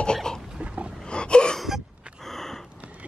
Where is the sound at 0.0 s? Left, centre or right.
Centre.